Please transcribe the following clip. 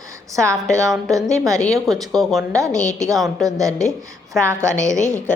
సాఫ్ట్గా ఉంటుంది మరియు కుచ్చుకోకుండా నీట్గా ఉంటుందండి ఫ్రాక్ అనేది. ఇక్కడ.